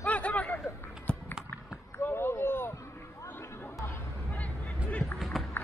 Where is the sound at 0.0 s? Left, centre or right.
Centre.